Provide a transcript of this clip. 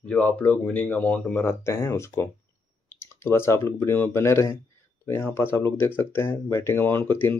जो आप लोग विनिंग अमाउंट में रखते हैं उसको। तो बस आप लोग वीडियो में बने रहें। तो यहाँ पास आप लोग देख सकते हैं बैटिंग अमाउंट को 3।